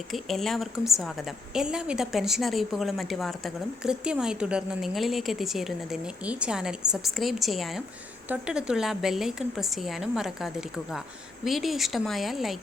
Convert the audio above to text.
എല്ലാവർക്കും സ്വാഗതം. എല്ലാവിധ പെൻഷൻ അറിയിപ്പുകളും മറ്റ് വാർത്തകളും കൃത്യമായി തുടർന്ന് നിങ്ങളിലേക്ക് എത്തിച്ചേരുന്നതിന് ഈ ചാനൽ സബ്സ്ക്രൈബ് ചെയ്യാനും തൊട്ടടുത്തുള്ള bell icon press ചെയ്യാനും മറക്കാതിരിക്കുക. വീഡിയോ ഇഷ്ടമായാൽ ലൈക്ക്.